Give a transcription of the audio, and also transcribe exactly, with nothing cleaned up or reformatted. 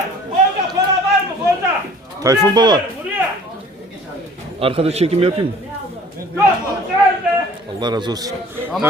Boza para var mı boza? Tayfun Baba. Buraya. Arkada çekim yapayım mı? Yok nerede? Allah razı olsun.